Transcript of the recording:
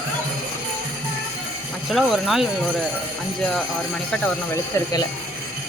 ஆக்சுவலாக ஒரு நாள் ஒரு 5-6 மணிக்காட்ட வரணும் வெளிச்சம் இருக்கையில்.